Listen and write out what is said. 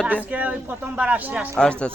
আজকে ওই প্রথমবার আসছি আজকে। আচ্ছা।